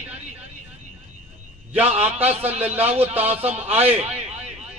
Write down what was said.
जहां आका सल्लल्लाहु अलैहि वसल्लम आए।